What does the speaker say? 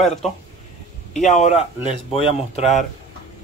Y ahora les voy a mostrar.